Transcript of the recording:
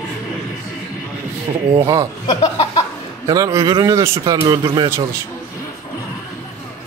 Oha. Kenan, öbürünü de süperle öldürmeye çalış.